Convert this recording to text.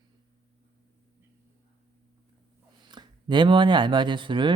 네모 안에 알맞은 수를